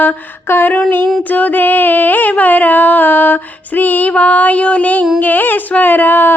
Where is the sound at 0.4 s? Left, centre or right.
Left.